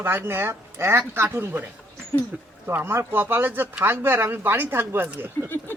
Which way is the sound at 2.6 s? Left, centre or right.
Right.